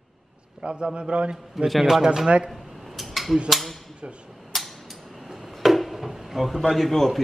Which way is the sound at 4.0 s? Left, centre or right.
Right.